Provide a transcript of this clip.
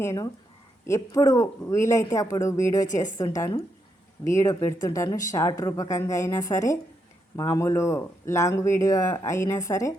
నేను ఎప్పుడు వీలైతే అప్పుడు వీడియో చేస్తుంటాను, వీడియో పెడుతుంటాను. షార్ట్ రూపకంగా అయినా సరే, మామూలు లాంగ్ వీడియో అయినా సరే.